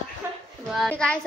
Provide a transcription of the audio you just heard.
Guys.